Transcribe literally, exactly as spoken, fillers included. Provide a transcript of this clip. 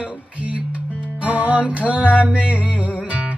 Keep on climbing.